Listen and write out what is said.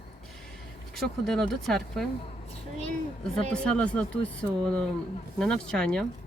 Якщо ходила до церкви, записала Златусю на навчання.